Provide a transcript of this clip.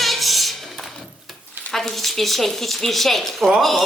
3. Hadi hiçbir şey, hiçbir şey. Aa.